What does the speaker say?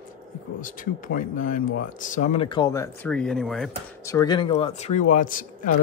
Equals 2.9 watts. So I'm going to call that 3 anyway. So we're getting about 3 watts out